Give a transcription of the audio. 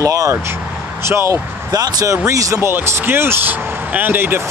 Large. So that's a reasonable excuse and a